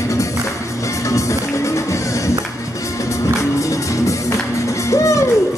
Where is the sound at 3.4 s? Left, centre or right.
Left.